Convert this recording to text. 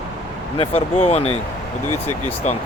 Не фарбований. Подивіться, який стан.